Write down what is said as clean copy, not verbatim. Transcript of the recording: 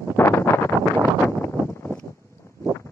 (no speech)